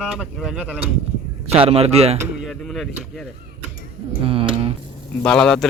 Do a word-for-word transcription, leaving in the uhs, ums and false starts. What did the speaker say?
সার মার দিয়া। বালা জাতের।